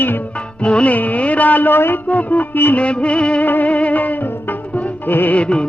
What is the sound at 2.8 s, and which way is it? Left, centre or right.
Music of bollywood, left.